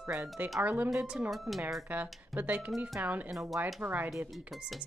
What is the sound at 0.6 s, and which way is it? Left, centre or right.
Speech, right.